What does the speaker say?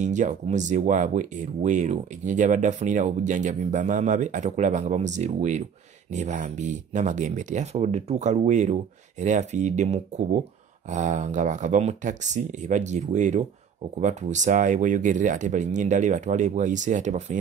Ejjinja okumuzza ewaabwe e Luweero, Ejjinja gy'abadde afunira obujjanjabi mu bamaama be, ate okulaba nga bamuzza e Luweero. Ne bambi Namagembe teyasobodde tuuka Luweero era yafiiridde mu kkubo nga baakava mu takisi ebajja e Luweero okubatuusa e Bweyogerere, ate balinnye endala ebatwala e Bwaise, ate bafune.